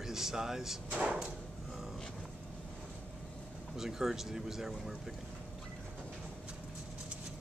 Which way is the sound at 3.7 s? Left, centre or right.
Centre.